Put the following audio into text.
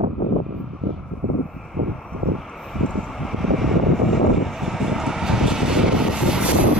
(no speech)